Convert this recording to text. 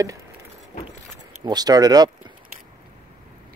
We'll start it up.